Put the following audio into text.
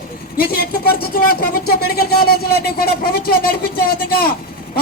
ఇది ఎట్టి పరిస్థితుల్లో ప్రభుత్వ మెడికల్ కాలేజీలన్నీ కూడా ప్రభుత్వం నడిపించే విధంగా.